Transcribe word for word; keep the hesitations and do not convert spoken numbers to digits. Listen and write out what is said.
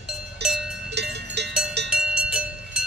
(no speech)